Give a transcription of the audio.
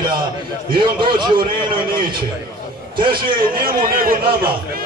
I on dođe u arenu i neće. Teže je njemu nego nama.